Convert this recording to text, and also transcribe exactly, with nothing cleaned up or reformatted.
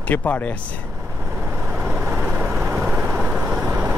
Que parece.